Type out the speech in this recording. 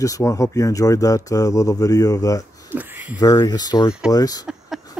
Just hope you enjoyed that little video of that very historic place.